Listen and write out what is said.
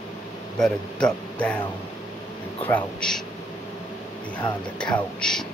Better duck down and crouch behind the couch.